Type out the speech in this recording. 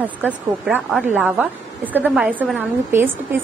खसखस, खोपरा और लावा। इसका तो बारीक से बना लूँगी पेस्ट।